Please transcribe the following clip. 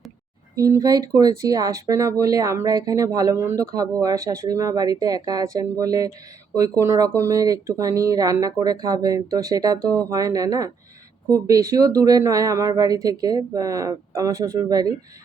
Invite করেছি, আসবে না বলে আমরা এখানে ভালো মন্দ খাবো, আর শাশুড়ি মা বাড়িতে একা আছেন বলে ওই কোনো রকমের একটুখানি রান্না করে খাবেন, তো সেটা তো হয় না না। খুব বেশিও দূরে নয় আমার বাড়ি থেকে, আমার শ্বশুর বাড়ি।